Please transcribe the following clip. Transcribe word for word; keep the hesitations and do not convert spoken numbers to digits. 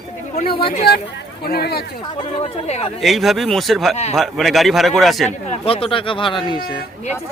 পনেরো বছর, পনেরো বছর, পনেরো বছর হয়ে গেল। এইভাবেই মোষের ভা- ভা- মানে গাড়ি ভাড়া করে আসেন? কত টাকা ভাড়া নিয়েছে? নিয়েছে।